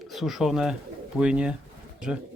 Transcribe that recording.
Suszone, płynie, że.